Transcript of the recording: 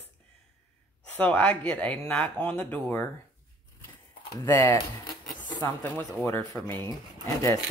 So I get a knock on the door that something was ordered for me and Destiny.